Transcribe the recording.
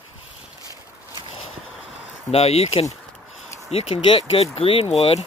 Now you can get good green wood.